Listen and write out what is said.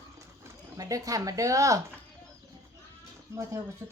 มาเด้อค่ะ มาเด้อ มาเธอมาสุด